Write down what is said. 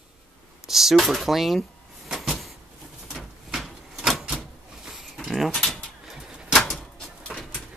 Super clean. Yeah.